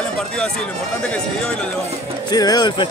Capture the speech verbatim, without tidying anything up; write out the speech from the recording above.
Un partido así, lo importante es que se dio y lo llevamos. Sí, veo el